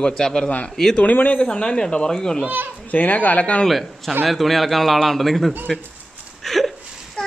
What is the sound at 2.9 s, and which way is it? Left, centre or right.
Speech, left.